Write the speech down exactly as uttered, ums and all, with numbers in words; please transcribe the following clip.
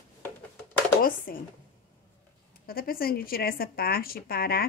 Ficou assim. Tô até pensando em tirar essa parte e parar.